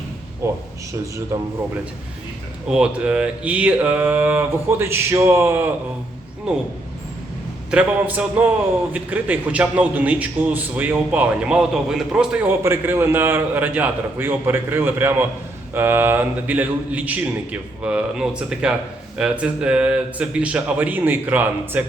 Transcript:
О, щось вже там роблять. От, і виходить, що ну, треба вам все одно відкрити хоча б на одиничку своє опалення. Мало того, ви не просто його перекрили на радіаторах, ви його перекрили прямо біля лічильників. Ну, це більше аварійний кран, це